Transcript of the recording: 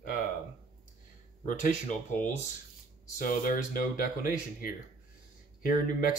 rotational poles, so there is no declination here. Here in New Mexico,